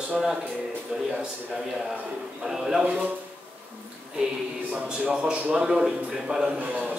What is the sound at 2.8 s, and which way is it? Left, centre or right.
Speech, right.